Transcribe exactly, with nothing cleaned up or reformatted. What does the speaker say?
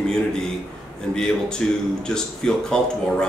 Community and be able to just feel comfortable around.